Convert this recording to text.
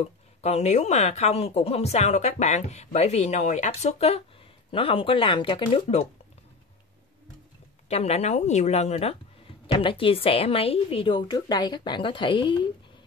Còn nếu mà không cũng không sao đâu các bạn, bởi vì nồi áp suất á, nó không có làm cho cái nước đục. Trâm đã nấu nhiều lần rồi đó. Trâm đã chia sẻ mấy video trước đây, các bạn có thể.